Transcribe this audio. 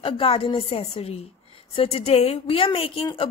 a garden accessory. So today we are making a